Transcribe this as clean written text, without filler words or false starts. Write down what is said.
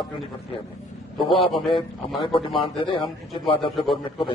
करनी पड़ती है हमें। तो वो आप हमें हमारे को डिमांड दे दें, हम उचित माध्यम से गवर्नमेंट को।